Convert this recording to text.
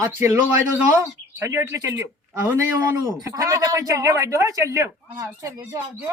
આ છેલ્લો વાયદો છે હો. છેલ્લો એટલે છેલ્લો. હવે નહીં આવવાનું. તમે તો પણ છેલ્લો વાયદો હો, છેલ્લો. હા, ચલો, જો આવજો.